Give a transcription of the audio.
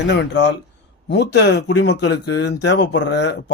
என்னவென்றால், மூத்த குடிமக்களுக்கு தேவைப்படுற.